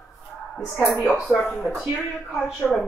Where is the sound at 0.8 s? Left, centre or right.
Left.